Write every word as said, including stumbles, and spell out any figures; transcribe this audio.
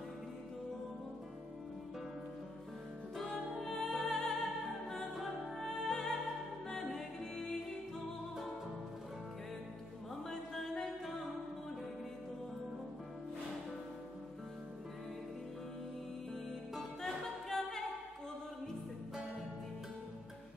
Negrito, duerme, duerme, negrito, que tu mamá está en el campo, negrito. Negrito, te va a traer codornices para ti.